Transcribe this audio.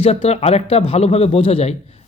যাত্রার আরেকটা ভালোভাবে বোঝা যায়।